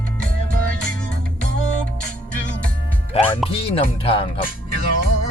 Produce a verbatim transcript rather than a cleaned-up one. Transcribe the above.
Whatever you want to do แผนที่นำทางครับ is all.